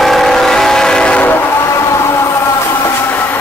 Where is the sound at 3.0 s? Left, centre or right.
Left.